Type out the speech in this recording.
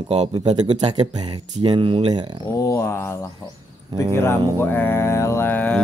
Kopi batiku cake bajian mulih. Oh alah kok. Pikiranmu kok elek.